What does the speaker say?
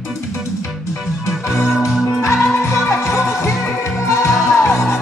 나라는 충실이다.